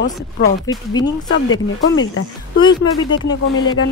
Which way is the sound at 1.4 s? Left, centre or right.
Left.